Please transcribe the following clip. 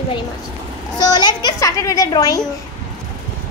Very much. So let's get started with the drawing.